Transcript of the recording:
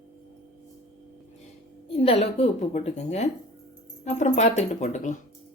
இந்த அளவுக்கு உப்பு போட்டுக்கோங்க. அப்புறம் பார்த்துக்கிட்டு போட்டுக்கலாம்.